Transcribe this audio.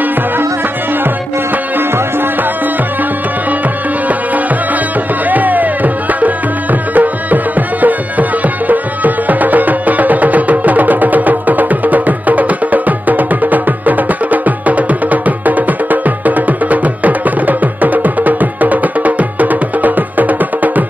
(no speech)